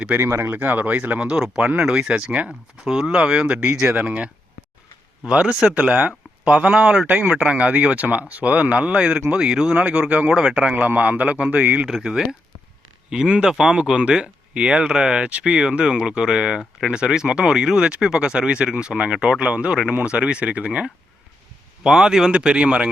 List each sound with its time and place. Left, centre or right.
0.3 s speech: right
0.6 s speech: right
1.2 s speech: centre
5.8 s speech: right
10.8 s speech: right
13.1 s speech: centre
21.8 s speech: centre